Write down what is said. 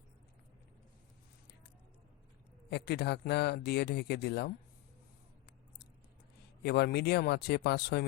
একটি ঢাকনা দিয়ে ঢেকে দিলাম। এবার মিডিয়াম আঁচে 5-6।